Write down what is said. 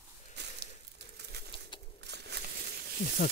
It's not.